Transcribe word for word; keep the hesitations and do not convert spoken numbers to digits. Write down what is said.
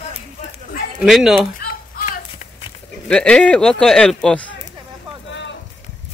Me know. Eh, what can help us?